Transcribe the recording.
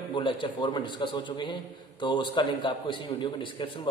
वो लेक्चर 4 में डिस्कस हो चुके हैं, तो उसका लिंक आपको इसी वीडियो के डिस्क्रिप्शन।